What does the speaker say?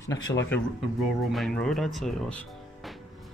It's next to like a rural main road, I'd say it was.